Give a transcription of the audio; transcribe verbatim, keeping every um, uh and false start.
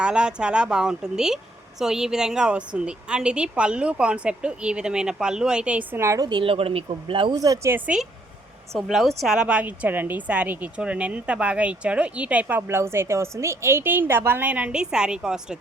చాలా చాలా బాగుంటుంది. సో ఈ విధంగా వస్తుంది. అండ్ ఇది పళ్ళు కాన్సెప్ట్. ఈ విధమైన పళ్ళు అయితే ఇస్తున్నాడు. దీనిలో కూడా మీకు బ్లౌజ్ వచ్చేసి, సో బ్లౌజ్ చాలా బాగా ఇచ్చాడండి ఈ శారీకి. చూడండి ఎంత బాగా ఇచ్చాడో. ఈ type of blouse అయితే వస్తుంది. Eighteen double nine అండి శారీ కాస్ట్.